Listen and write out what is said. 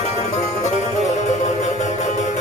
(no speech)